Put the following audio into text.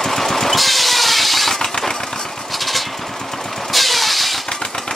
(no speech)